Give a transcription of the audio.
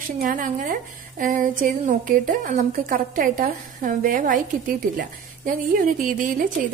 പക്ഷെ ഞാൻ അങ്ങനെ ചെയ്ത് നോക്കിയിട്ട് നമുക്ക് കറക്റ്റായിട്ട് വേവായി കിട്ടിയിട്ടില്ല. ഞാൻ ഈ ഒരു രീതിയിൽ ചെയ്ത്.